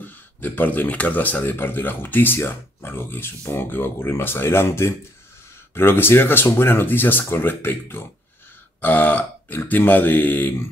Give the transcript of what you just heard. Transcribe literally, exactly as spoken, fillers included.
de parte de mis cartas sale de parte de la justicia, algo que supongo que va a ocurrir más adelante. Pero lo que se ve acá son buenas noticias con respecto a el tema de